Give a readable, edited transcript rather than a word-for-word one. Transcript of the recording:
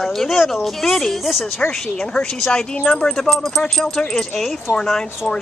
Little bitty. This is Hershey, and Hershey's ID number at the Baldwin Park Shelter is A494.